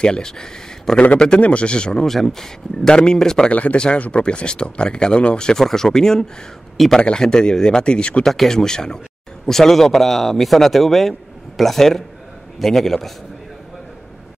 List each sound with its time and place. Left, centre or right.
0.0 s speech: centre
2.0 s speech: centre
3.4 s speech: left
3.7 s speech: left
8.3 s speech: centre